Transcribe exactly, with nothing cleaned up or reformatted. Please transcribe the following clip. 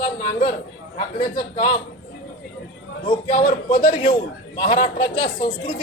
नांगर राखण्याचं काम डोक्यावर पदर घेऊन महाराष्ट्राच्या संस्कृती.